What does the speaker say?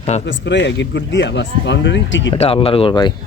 হ্যাঁ। কাজ করে গেট গুট দিয়া বাস বাউন্ডারি টিকিট। এটা আল্লাহর ঘর ভাই।